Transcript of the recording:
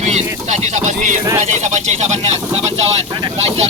20, 630, 35, 645, 650, 655, 6.